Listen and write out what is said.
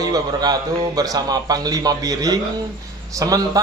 Wabarakatuh, bersama Panglima Biring. Sementara.